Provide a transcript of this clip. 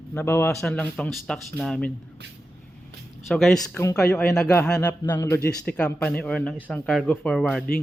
Nabawasan lang tong stocks namin. So guys, kung kayo ay naghahanap ng logistic company or ng isang cargo forwarding,